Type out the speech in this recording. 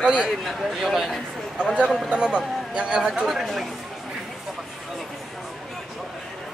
Kali. Akun saya akun pertama, Bang. Yang LH curik.